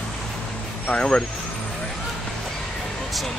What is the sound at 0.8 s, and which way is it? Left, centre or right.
Speech, centre.